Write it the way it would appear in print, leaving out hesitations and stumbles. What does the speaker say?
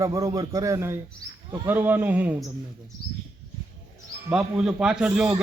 બરોબર કરે નહીં તો કરવાનું હું તમને કહું બાપુ, જો પાછળ જો.